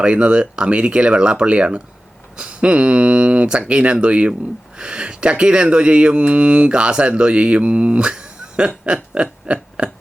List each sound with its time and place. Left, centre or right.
0.0 s speech: right